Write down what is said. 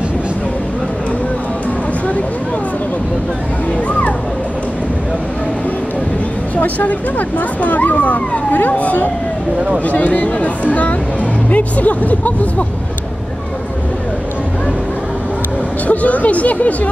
Aşağıdakine bak. Şu aşağıdakine bak, masmavi olan. Görüyor musun? Şeylerin arasından. Hepsi geldi yalnız bak. Çocuğun peşine koşuyor.